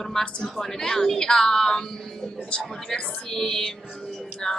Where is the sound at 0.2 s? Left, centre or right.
Left.